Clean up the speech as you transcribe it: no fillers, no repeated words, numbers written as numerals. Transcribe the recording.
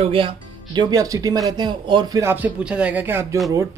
हो गया, जो भी आप सिटी में रहते हैं। और फिर आपसे पूछा जाएगा कि आप जो रोड।